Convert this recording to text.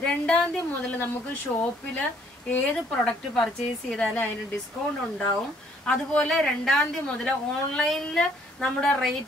2-ാം തീയതി മുതൽ നമുക്ക് ഷോപ്പിൽ ഏത് പ്രൊഡക്റ്റ് പർച്ചേസ് ചെയ്താലും അതിന് ഡിസ്കൗണ്ട് ഉണ്ടാവും. അതുപോലെ 2-ാം തീയതി മുതൽ ഓൺലൈനിൽ നമ്മുടെ റേറ്റ്.